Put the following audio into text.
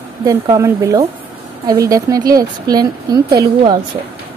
Then comment below. I will definitely explain in Telugu also.